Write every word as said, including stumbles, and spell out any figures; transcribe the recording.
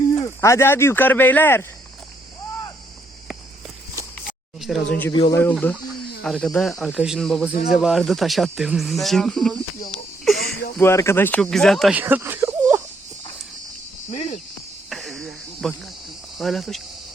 Hadi hadi yukarı beyler. Gençler, az önce bir olay oldu. Arkada arkadaşının babası bize bağırdı taş attığımız için. Bu arkadaş çok güzel taş attı. Bak hala taş.